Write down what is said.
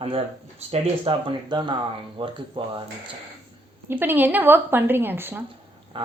அந்த ஸ்டடியை ஸ்டாப் பண்ணிட்டு தான் நான் ஒர்க்குக்கு போக ஆரம்பித்தேன். இப்போ நீங்கள் என்ன ஒர்க் பண்ணுறீங்க ஆக்சுவலாக?